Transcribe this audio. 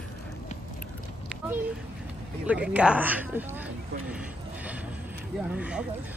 Look at God.